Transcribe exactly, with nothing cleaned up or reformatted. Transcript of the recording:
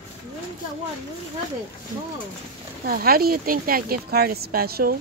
You already got one. You already have it. Oh. Uh, how do you think that gift card is special?